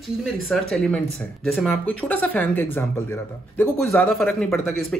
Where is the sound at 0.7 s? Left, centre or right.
Centre.